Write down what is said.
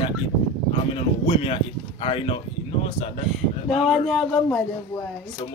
I eat. I mean, I don't know where me I eat. Or you know, sir, that one you go mad boy. So.